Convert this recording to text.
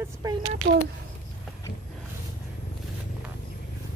That's pineapple.